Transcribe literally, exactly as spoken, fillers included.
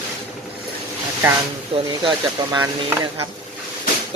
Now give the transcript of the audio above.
อาการตัวนี้ก็จะประมาณนี้นะครับ